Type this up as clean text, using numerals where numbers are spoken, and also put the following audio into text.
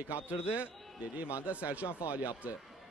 Kaptırdı. Dediğim anda Sercan faul yaptı.